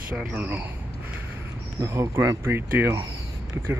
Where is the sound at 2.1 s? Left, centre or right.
Right.